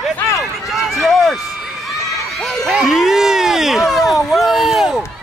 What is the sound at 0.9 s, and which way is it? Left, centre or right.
Speech, centre.